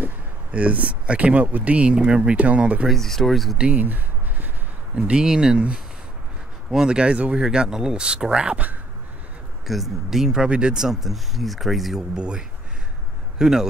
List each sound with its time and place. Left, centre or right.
0.0 s speech: right
2.9 s speech: centre
3.7 s a sound: right
4.9 s speech: centre
9.7 s speech: centre
12.2 s speech: centre